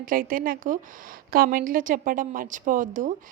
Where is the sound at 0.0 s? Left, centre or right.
Right.